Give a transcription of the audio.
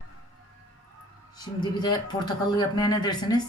Şimdi bir de portakallı yapmaya ne dersiniz?